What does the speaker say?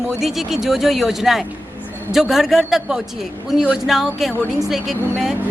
मोदी जी की जो जो योजनाएं जो घर घर तक पहुंची है, उन योजनाओं के होर्डिंग्स लेके घूमे हैं।